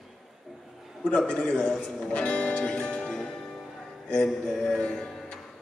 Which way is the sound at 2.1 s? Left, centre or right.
Left.